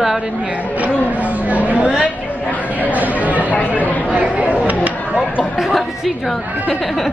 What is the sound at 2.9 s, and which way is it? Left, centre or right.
Speech, right.